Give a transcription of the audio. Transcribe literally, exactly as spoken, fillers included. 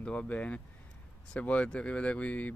Va bene. Se volete rivedervi.